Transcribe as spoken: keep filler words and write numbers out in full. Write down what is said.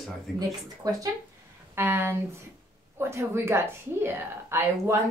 I think. Next question. And what have we got here? I want.